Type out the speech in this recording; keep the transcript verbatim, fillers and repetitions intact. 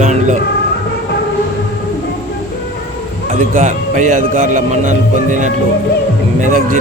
గ్రౌండ్లో అధికా పై అధికారుల మన్ననలు పొందినట్లు మెదక్ జిల్లా.